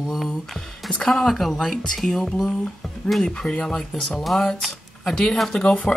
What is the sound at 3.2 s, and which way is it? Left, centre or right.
Speech, centre.